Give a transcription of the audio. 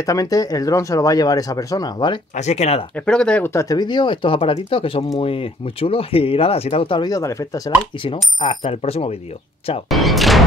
Directamente el dron se lo va a llevar esa persona, ¿vale? Así es que nada, espero que te haya gustado este vídeo, estos aparatitos que son muy, muy chulos. Y nada, si te ha gustado el vídeo, dale fuerte a ese like y si no, hasta el próximo vídeo. Chao.